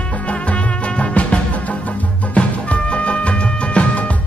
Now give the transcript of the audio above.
(no speech)